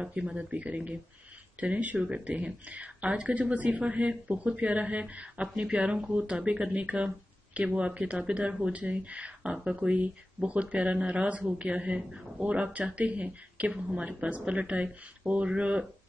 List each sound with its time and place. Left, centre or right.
0.0 s speech: right
9.8 s speech: right